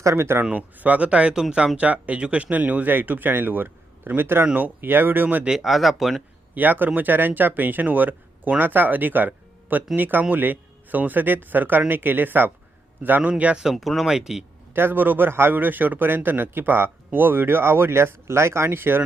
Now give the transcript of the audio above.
नमस्कार मित्रांनो, स्वागत आहे तुमचं आमच्या एज्युकेशनल न्यूज या यूट्यूब चॅनेलवर. तर मित्रांनो, या व्हिडिओमध्ये आज आपण या कर्मचाऱ्यांच्या पेन्शनवर कोणाचा अधिकार, पत्नी का मुले, संसदेत सरकारने केले साफ, जाणून घ्या संपूर्ण माहिती. त्याचबरोबर हा व्हिडिओ शेवटपर्यंत नक्की पहा व व्हिडिओ आवडल्यास लाईक आणि शेअर.